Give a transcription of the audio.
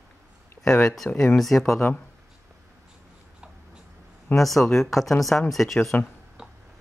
Evet, evimizi yapalım. Nasıl oluyor? Katını sen mi seçiyorsun?